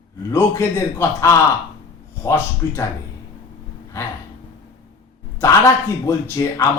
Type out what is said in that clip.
লোকেদের কথা হসপিটালে, হ্যাঁ, তারা কি বলছে।